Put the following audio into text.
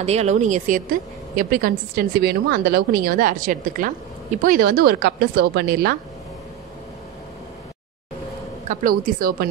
அதே அளவு நீங்கள் சேர்த்து எப்படி கன்சிஸ்டன்சி வேணுமோ அந்த அளவுக்கு நீங்கள் வந்து அரைச்சி எடுத்துக்கலாம். இப்போ இதை வந்து ஒரு கப்பில் சர்வ் பண்ணிடலாம். கப்பில் ஊற்றி சர்வ் பண்ணி.